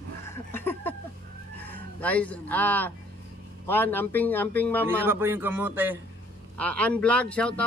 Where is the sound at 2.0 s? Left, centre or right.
Centre.